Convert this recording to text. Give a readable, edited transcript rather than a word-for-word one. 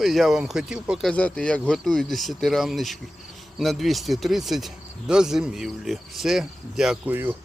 Я вам хотів показати, як готую десятирамнички на 230 до зимівлі. Все, дякую.